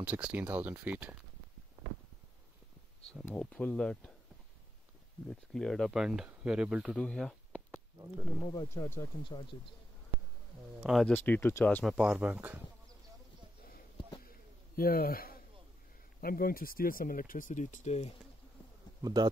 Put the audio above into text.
16,000 feet. So I'm hopeful that gets cleared up and we are able to do here. You need your mobile charge, I can charge it. I just need to charge my power bank. Yeah, I'm going to steal some electricity today. But that